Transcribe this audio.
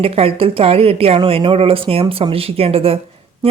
എന്റെ കഴുത്തിൽ താലി കെട്ടിയാണോ എന്നോടുള്ള സ്നേഹം സംരക്ഷിക്കേണ്ടത്?